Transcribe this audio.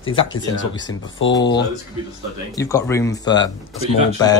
It's exactly the same as what we've seen before. So this could be the study. You've got room for a small bed.